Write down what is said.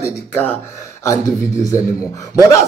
In the car and do videos anymore. But that's